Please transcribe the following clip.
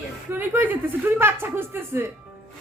টুনি কই যেতেছে? টুনি বাচ্চা খুঁজতেছে।